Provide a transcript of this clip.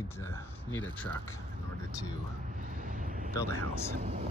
Need a truck in order to build a house.